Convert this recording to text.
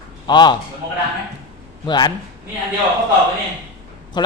อ๋อ เหมือนมงกระดานไหม เหมือน นี่อันเดียวข้อสอบเลยนี่